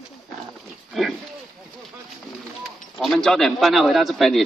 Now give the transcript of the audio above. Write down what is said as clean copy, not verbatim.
我们9点半要回到这边。